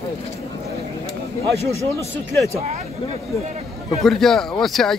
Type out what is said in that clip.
ها 2.5 و3. كل جا وسع.